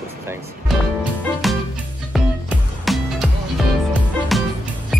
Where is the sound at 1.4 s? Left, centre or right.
Centre.